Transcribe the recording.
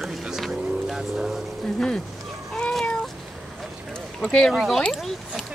Okay, are we going?